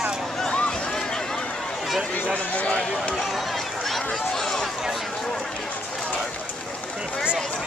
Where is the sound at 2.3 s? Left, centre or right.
Left.